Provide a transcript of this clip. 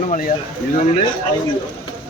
ఇది ఉంది.